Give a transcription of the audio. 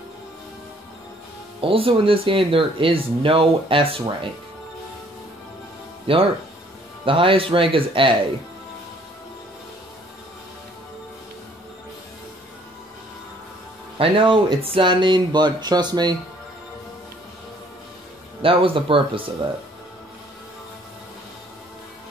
Also in this game, there is no S rank. The highest rank is A. I know it's saddening, but trust me, that was the purpose of it.